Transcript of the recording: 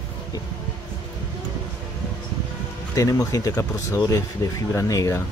Tenemos, gente, acá procesadores de fibra negra.